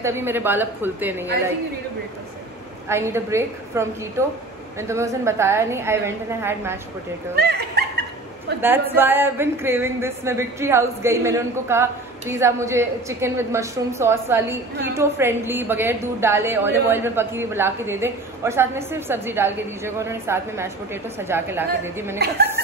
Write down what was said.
तभी मेरे बाल अब खुलते नहीं है। Like I need a break from keto. मैंने तुम्हें उस दिन बताया नहीं, I went and I had mashed potato. That's why I have been craving this. मैं विक्ट्री हाउस गई, मैंने उनको कहा प्लीज आप मुझे chicken with mushroom sauce वाली कीटो फ्रेंडली बगैर दूध डाले ऑलिव ऑयल में पकी हुई बुला के दे दें और साथ में सिर्फ सब्जी डाल के दीजिएगा। उन्होंने साथ में मैश पोटैटो सजा के ला के दे दी। मैंने कहा।